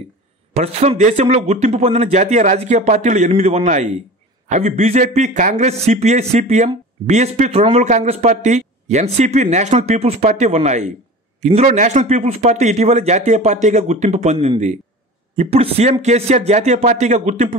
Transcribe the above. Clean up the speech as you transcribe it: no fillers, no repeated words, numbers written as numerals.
ప్రస్తుతం దేశంలో గుర్తింపు పొందిన జాతీయ రాజకీయ పార్టీలు 8 ఉన్నాయి. అవి BJP, Congress, CPI, CPM, BSP, Trinamool Congress party, NCP, National People's Party ఉన్నాయి. ఇందులో national peoples party ఇటీవల జాతీయ పార్టీగా గుర్తింపు పొందింది. ఇప్పుడు సీఎం కేసీఆర్ జాతీయ పార్టీగా గుర్తింపు.